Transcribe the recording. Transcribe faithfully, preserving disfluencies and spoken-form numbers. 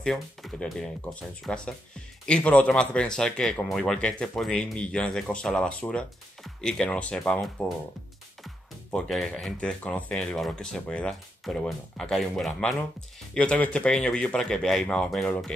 Y que todavía tienen cosas en su casa. Y por otra me hace pensar que, como igual que este, pueden ir millones de cosas a la basura y que no lo sepamos por, porque la gente desconoce el valor que se puede dar. Pero bueno, acá hay en buenas manos. Y os traigo este pequeño vídeo para que veáis más o menos lo que